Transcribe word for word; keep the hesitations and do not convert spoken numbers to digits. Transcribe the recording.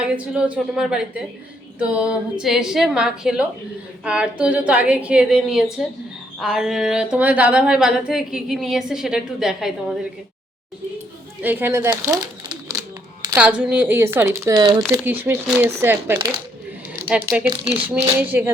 গেছিলো ছোটো মার বাড়িতে, তো হচ্ছে এসে মা খেলো, আর তোজো তো আগে খেয়ে দিয়ে নিয়েছে। আর তোমাদের দাদা ভাই বাজার থেকে কী কী নিয়ে এসেছে সেটা একটু দেখাই তোমাদেরকে। এখানে দেখো কাজু নিয়ে, ইয়ে সরি হচ্ছে কিশমিশ নিয়ে এসছে এক প্যাকেট, এক প্যাকেট কিশমিশ। এখান।